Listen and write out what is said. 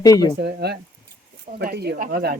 પતી ગયું. હવે પતી ગયો. હવે.